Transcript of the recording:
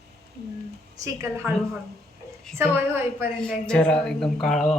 शिकल हळूहळू, सवय होईपर्यंत एकदा सवय चेहरा एकदम काळा.